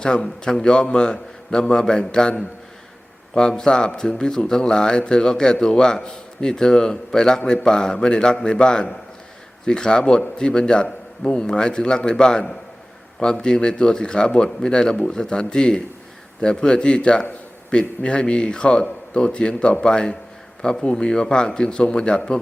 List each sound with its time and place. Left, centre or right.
0.0 s speech: centre
3.3 s a man's voice: centre